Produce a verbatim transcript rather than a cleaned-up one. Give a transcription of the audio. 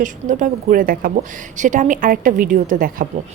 সুন্দরভাবে ঘুরে দেখাবো, সেটা আমি আরেকটা ভিডিওতে দেখাবো।